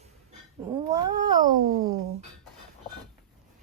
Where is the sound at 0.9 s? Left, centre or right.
Centre.